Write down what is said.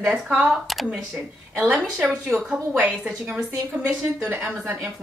That's called commission. And let me share with you a couple ways that you can receive commission through the Amazon Influencer.